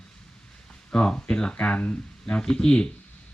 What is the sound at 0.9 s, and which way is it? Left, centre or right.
Speech, left.